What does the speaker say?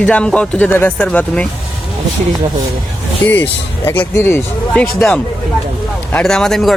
দাম কত যেটা ব্যস্ত বা তুমি? 30 বছর। 30, 1,30,000 ফিক্সড দাম। আর দামাদামি।